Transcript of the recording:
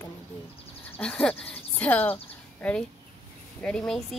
Gonna do. So, ready? Ready, Macy?